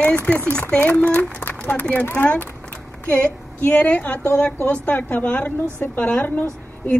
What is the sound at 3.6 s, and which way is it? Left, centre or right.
A woman's voice, left.